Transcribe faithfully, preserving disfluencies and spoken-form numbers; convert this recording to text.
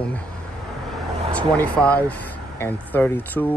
twenty-five and thirty-two.